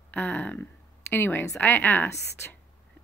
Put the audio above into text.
Anyways, I asked.